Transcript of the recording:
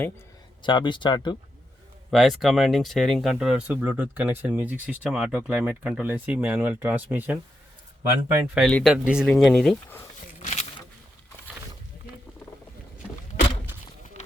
చాబీ start, voice commanding, steering controllers, Bluetooth connection, music system, auto climate control AC, manual transmission, 1.5 litre diesel engine ఇది.